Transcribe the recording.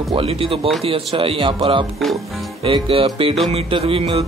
Quality तो बहुत ही अच्छा है। यहाँ पर आपको एक पेडोमीटर भी मिलता।